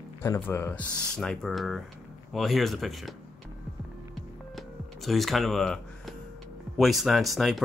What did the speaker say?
Kind of a sniper. Well, here's the picture. So he's kind of a wasteland sniper.